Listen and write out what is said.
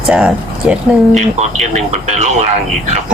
จ้ะ 71 เจ็ดพอ 71 มันไปลงล่างอีกครับ